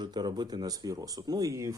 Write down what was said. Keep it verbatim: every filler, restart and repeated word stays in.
Робити на свій розсуд. Ну і